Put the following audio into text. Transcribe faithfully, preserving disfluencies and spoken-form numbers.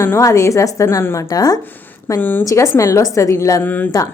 అది వేసేస్తాను అనమాట. మంచిగా స్మెల్ వస్తుంది ఇల్లంతా.